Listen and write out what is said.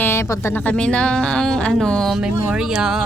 Punta na kami ng memorial.